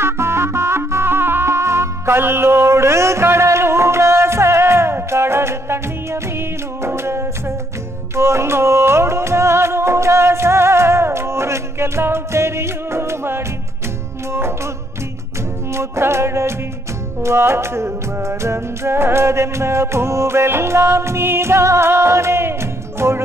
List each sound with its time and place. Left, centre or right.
0.0 s music: right
15.7 s music: right